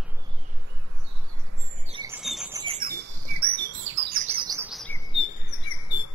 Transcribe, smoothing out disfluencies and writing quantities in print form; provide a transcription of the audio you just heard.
(no speech)